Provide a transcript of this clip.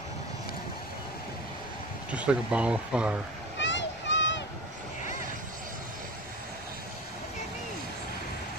Just like a ball of fire.